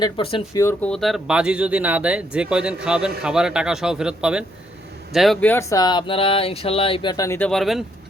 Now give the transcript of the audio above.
100% pure কবুতর, বাজি যদি না দেয়, যে কয়দিন খাওয়াবেন খাবারের টাকা সহ ফেরত পাবেন। যাই হোক ভিউয়ার্স, আপনারা ইনশাল্লাহ এই পেয়ারটা নিতে পারবেন।